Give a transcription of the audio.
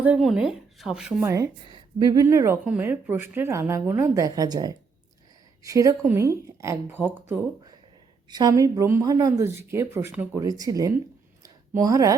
আমাদের মনে সবসময় বিভিন্ন রকমের প্রশ্নের আনাগোনা দেখা যায়। সেরকমই এক ভক্ত স্বামী ব্রহ্মানন্দজিকে প্রশ্ন করেছিলেন, মহারাজ।